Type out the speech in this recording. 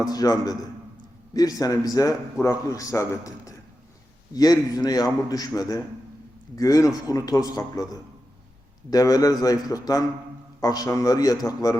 Anlatacağım dedi. Bir sene bize kuraklık isabet etti. Yeryüzüne yağmur düşmedi. Göğün ufkunu toz kapladı. Develer zayıflıktan akşamları yataklarına